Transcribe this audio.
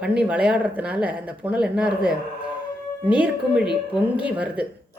பண்ணி விளையாடுறதுனால அந்த புனல் என்ன ஆகுது, நீர்க்குமிழி பொங்கி வருது.